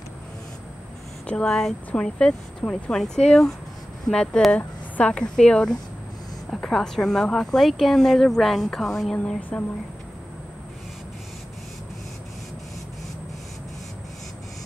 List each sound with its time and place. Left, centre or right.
1.2 s speech: centre
9.1 s a woman's voice: centre